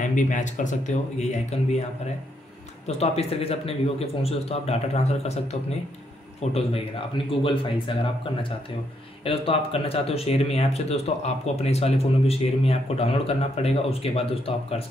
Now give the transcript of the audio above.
भी मैच कर सकते हो, यही आइकन भी यहाँ पर है। दोस्तों आप इस तरीके से अपने वीवो के फ़ोन से दोस्तों आप डाटा ट्रांसफ़र कर सकते हो अपनी फ़ोटोज़ वगैरह अपनी गूगल फाइल्स अगर आप करना चाहते हो। या दोस्तों आप करना चाहते हो शेयर मी ऐप से, दोस्तों आपको अपने इस वाले फ़ोन में भी शेयर मी ऐप को डाउनलोड करना पड़ेगा, उसके बाद दोस्तों आप कर सकते।